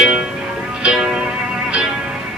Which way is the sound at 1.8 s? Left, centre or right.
Centre.